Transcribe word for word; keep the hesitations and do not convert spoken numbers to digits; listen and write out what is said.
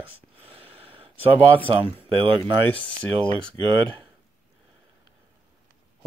So I bought some. They look nice. Seal looks good.